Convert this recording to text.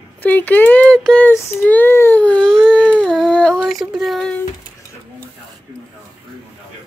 So 1 1000, 2 1000, 3 1000.